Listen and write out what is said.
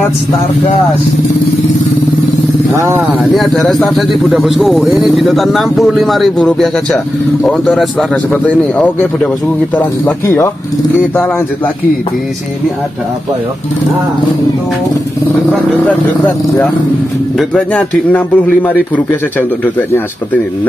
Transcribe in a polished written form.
Red Stardust. Nah, ini ada Red Stardust di Bunda Bosku. Ini di total Rp65.000 saja untuk Red Stardust seperti ini. Oke Bunda Bosku, kita lanjut lagi ya. Kita lanjut lagi. Di sini ada apa ya? Nah, untuk dotwet ya. Dotwetnya di Rp65.000 saja untuk dotwetnya seperti ini.